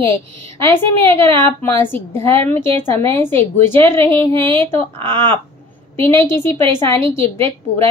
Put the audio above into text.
है। ऐसे में अगर आप मासिक धर्म के समय से गुजर रहे हैं तो आप बिना किसी परेशानी के व्रत पूरा।